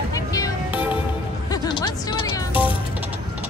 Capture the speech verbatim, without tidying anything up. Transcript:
Thank you. Let's do it again.